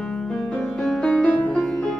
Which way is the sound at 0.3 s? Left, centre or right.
Centre.